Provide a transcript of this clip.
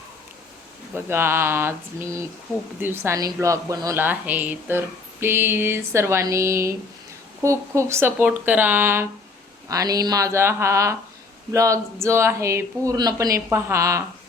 बघा, आज मी खूप दिवसांनी ब्लॉग बनवला आहे, तर प्लीज सर्वांनी खूप खूप सपोर्ट करा आणि माझा हा ब्लॉग जो आहे पूर्णपणे पहा.